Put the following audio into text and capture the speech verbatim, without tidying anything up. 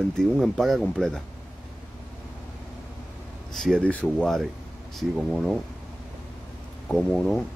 veintiuno en paca completa. Siete y su guare. Sí, cómo no. Cómo no.